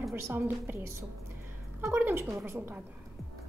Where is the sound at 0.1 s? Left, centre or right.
Right.